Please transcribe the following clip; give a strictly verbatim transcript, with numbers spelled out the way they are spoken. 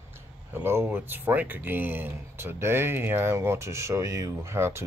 Hello, it's Frank again. Today I'm going to show you how to